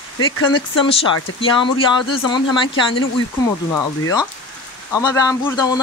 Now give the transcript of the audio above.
Ve kanıksamış artık. Yağmur yağdığı zaman hemen kendini uyku moduna alıyor. Ama ben burada ona